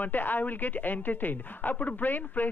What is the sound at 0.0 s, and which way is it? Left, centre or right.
Speech, left.